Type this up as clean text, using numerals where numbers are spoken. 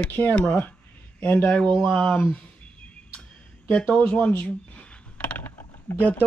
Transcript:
Camera, and I will get those ones.